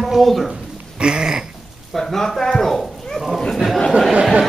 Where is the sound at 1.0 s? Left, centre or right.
Right.